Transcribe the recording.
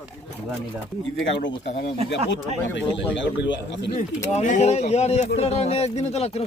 এই যে কাগজ অবস্থা, কারণ বহুত কাগজ আছে। একদিনে তো লাগতো।